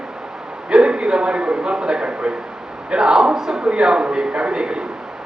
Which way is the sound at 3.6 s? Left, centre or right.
Right.